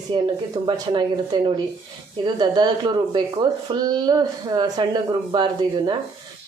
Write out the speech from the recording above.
ಬಿಸಿ ಅನ್ನೋಕ್ಕೆ ತುಂಬ ಚೆನ್ನಾಗಿರುತ್ತೆ ನೋಡಿ. ಇದು ದದ್ದಕ್ಲು ರುಬ್ಬಬೇಕು, ಫುಲ್ಲು ಸಣ್ಣಗೆ ರುಬ್ಬಾರ್ದು ಇದನ್ನು.